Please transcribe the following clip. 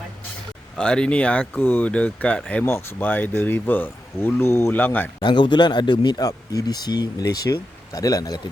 Hari ni aku dekat Hammocks by the River, Hulu Langat. Dan kebetulan ada meet up EDC Malaysia. Tak adalah nak kata.